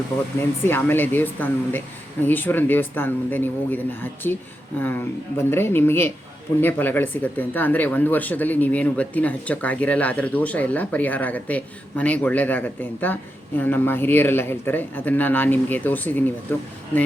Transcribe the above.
ಸ್ವಲ್ಪ ಹೊತ್ತು ನೆನೆಸಿ ಆಮೇಲೆ ದೇವಸ್ಥಾನದ ಮುಂದೆ, ಈಶ್ವರನ ದೇವಸ್ಥಾನದ ಮುಂದೆ ನೀವು ಹೋಗಿ ಇದನ್ನು ಹಚ್ಚಿ ಬಂದರೆ ನಿಮಗೆ ಪುಣ್ಯ ಫಲಗಳು ಸಿಗುತ್ತೆ ಅಂತ. ಅಂದರೆ ಒಂದು ವರ್ಷದಲ್ಲಿ ನೀವೇನು ಬತ್ತಿನ ಹಚ್ಚೋಕ್ಕಾಗಿರಲ್ಲ, ಅದರ ದೋಷ ಎಲ್ಲ ಪರಿಹಾರ ಆಗುತ್ತೆ, ಮನೆಗೆ ಒಳ್ಳೆಯದಾಗತ್ತೆ ಅಂತ ನಮ್ಮ ಹಿರಿಯರೆಲ್ಲ ಹೇಳ್ತಾರೆ. ಅದನ್ನು ನಾನು ನಿಮಗೆ ತೋರಿಸಿದ್ದೀನಿ ಇವತ್ತು.